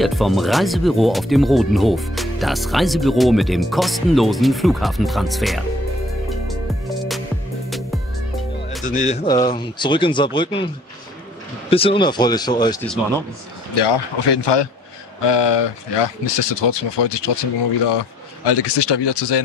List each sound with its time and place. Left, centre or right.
0.0 s speech: centre
8.8 s speech: centre
11.7 s speech: centre
13.7 s a man's voice: left
15.2 s speech: left
17.8 s a man's voice: left